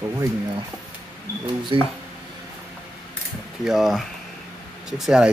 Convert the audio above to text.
Cấu hình Ruji. Thì chiếc xe này.